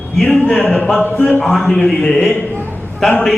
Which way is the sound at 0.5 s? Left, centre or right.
Left.